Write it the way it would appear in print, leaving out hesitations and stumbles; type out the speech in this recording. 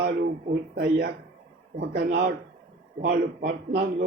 పూర్తయ్యాక ఒకనాడు వాళ్ళు పట్నంలో.